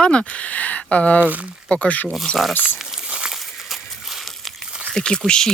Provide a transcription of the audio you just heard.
Покажу вам зараз. Такі кущі.